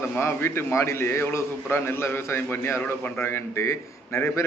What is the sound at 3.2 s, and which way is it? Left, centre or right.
A man's voice, left.